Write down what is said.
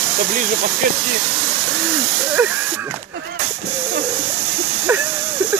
Поближе подходи.